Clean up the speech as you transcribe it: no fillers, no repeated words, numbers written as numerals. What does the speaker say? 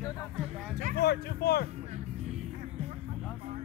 2-4, 2-4.